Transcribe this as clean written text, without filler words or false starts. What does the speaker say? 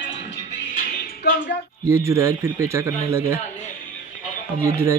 ये जुरैज फिर पेचा करने लगा है। ये जुरैज।